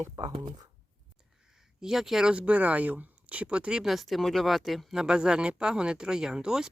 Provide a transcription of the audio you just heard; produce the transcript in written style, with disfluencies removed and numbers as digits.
Пагонів. Як я розбираю, чи потрібно стимулювати на базальні пагони троянду? Ось.